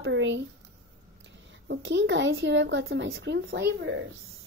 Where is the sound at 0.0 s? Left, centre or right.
Right.